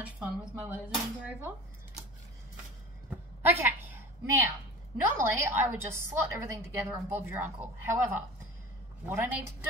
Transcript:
Much fun with my laser engraver. Okay, now, normally I would just slot everything together and Bob's your uncle. However, what I need to